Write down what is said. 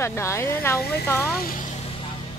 Là đợi nó lâu mới có.